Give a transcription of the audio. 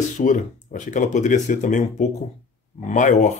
Espessura. Eu achei que ela poderia ser também um pouco maior.